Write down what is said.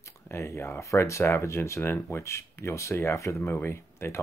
A Fred Savage incident, which you'll see after the movie.